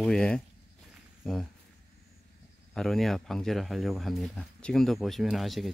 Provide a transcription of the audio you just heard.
오후에 아로니아 방제를 하려고 합니다. 지금도 보시면 아시겠지만.